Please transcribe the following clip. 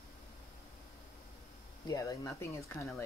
Yeah, like nothing is kind of like.